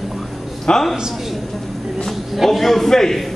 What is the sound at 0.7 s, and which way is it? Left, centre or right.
Speech, left.